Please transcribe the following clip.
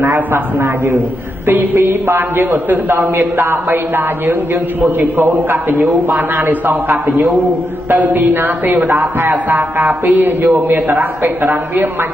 ណែលសាសនាយើង។ ទី2 បានយើងឧទ្ទិសដល់មេដាបៃតាយើង យើងឈ្មោះជាកូនកតញ្ញូ បានអានិសង្សកតញ្ញូ ទៅទីណាទេវតាថែអាសាការពារ យោមេតរៈបិតរៈវាម